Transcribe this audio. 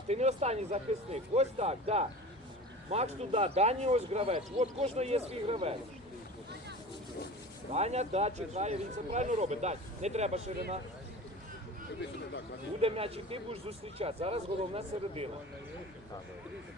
Ти не останній захисник. Ось так, да. Макс туди, Дані ось гравець. От кожного є свій гравець. Даня, да, чекає, він це правильно робить. Дань, не треба ширина. Буде м'яч і ти будеш зустрічати. Зараз головне середина.